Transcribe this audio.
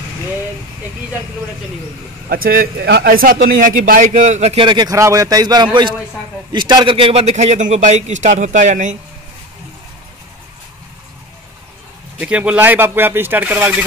ये 21,000 किलोमीटर चली हुई है। अच्छा, ऐसा तो नहीं है कि बाइक रखे रखे खराब हो जाता है? इस बार हमको स्टार्ट करके एक बार दिखाइए तो हमको बाइक स्टार्ट होता है या नहीं। देखिए हमको लाइव आपको यहाँ पे स्टार्ट करवा के दिखा।